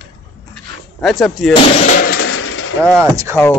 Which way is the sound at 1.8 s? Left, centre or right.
Left.